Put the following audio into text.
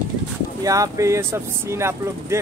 यहाँ पे ये सब सीन आप लोग देख।